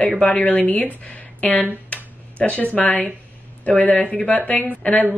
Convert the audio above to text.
That your body really needs. And that's just the way that I think about things. And I